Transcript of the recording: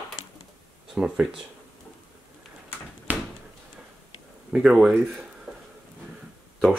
Small fridge. Microwave.